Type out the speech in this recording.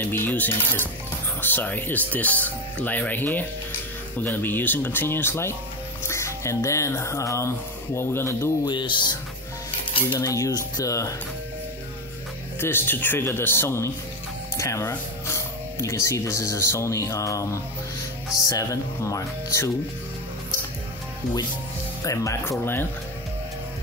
To be using is this light right here. We're going to be using continuous light, and then what we're going to do is we're going to use this to trigger the Sony camera. You can see this is a Sony 7 Mark II with a macro lens.